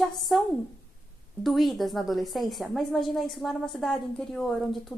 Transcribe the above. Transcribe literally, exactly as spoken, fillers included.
Já são doídas na adolescência, mas imagina isso lá numa cidade interior, onde tudo